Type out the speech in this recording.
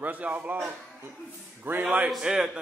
Rest y'all vlog. Green light, everything.